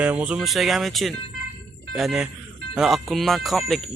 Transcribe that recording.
Uzun bir süre gelmek için yani aklımdan komple.